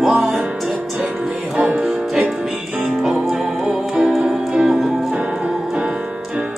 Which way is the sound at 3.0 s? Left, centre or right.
Centre.